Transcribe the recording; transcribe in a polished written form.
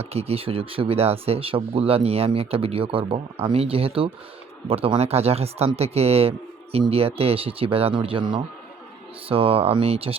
কী কী সুযোগ সুবিধা আছে, সবগুলা নিয়ে আমি একটা ভিডিও করব। আমি যেহেতু বর্তমানে কাজাখস্তান থেকে ইন্ডিয়াতে এসেছি বেড়ানোর জন্য, সো আমি চেষ্টা।